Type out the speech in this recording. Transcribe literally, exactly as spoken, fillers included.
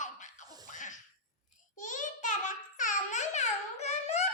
ಈ ತರ ಅಮ್ಮನ.